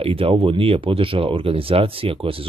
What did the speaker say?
I da ovo nije podržala organizacija koja se